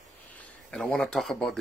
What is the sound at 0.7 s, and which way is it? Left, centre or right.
Speech, centre.